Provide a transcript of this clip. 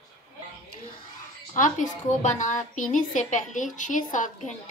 आप इसको बना पीने से पहले 6-7 घंटे।